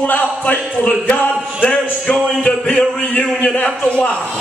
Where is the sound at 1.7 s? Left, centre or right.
Centre.